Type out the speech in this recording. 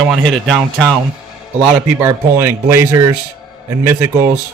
I want to hit it downtown. A lot of people are pulling Blazers and Mythicals.